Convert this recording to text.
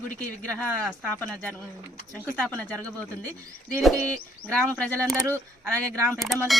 గుడికి విగ్రహ స్థాపన శంకుస్థాపన జరగబోతుంది. దీనికి గ్రామ ప్రజలందరూ అలాగే గ్రామ పెద్ద మనుషులు.